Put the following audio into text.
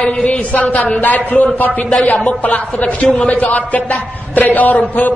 រីករាយសឹងតែអណ្ដែតខ្លួនផុតពីដីអាមុខប្រឡាក់សិតតែខ្ជុងមិនក៏អត់គិតដែរត្រេកអររំភើប។